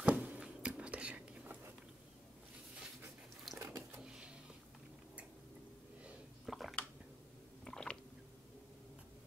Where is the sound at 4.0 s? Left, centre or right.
Centre.